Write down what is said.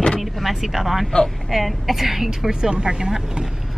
I need to put my seatbelt on. Oh. And it's all right, we're still in the parking lot.